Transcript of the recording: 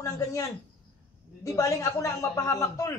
Ng ganyan. Di baling ako na ang mapahamak, tol.